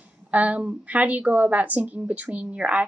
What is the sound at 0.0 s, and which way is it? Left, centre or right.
A woman's voice, centre.